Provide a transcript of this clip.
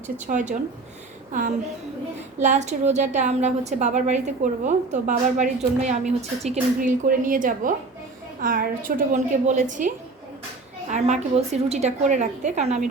হচ্ছে 6 জন। লাস্ট রোজাটা আমরা হচ্ছে বাবার বাড়িতে করব। তো বাবার বাড়ির জন্যই আমি হচ্ছে চিকেন গ্রিল করে নিয়ে যাব। আর ছোটো বোনকে বলেছি আর মাকে বলছি রুটিটা করে রাখতে, কারণ আমি।